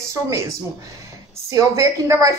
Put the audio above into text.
Isso mesmo. Se eu ver que ainda vai